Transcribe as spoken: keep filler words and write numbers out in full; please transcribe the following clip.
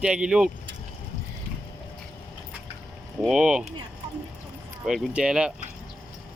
แจกี่ลูก โอ้ เปิดกุญแจแล้ว